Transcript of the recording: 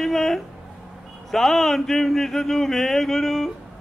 शान्तिं दिशतु मे गुरु।